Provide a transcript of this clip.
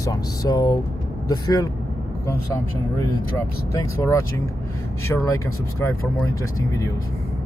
On. So the fuel consumption really drops. Thanks for watching. Share, like and subscribe for more interesting videos.